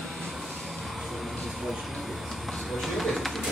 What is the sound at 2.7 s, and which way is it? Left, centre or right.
Pigeon, centre.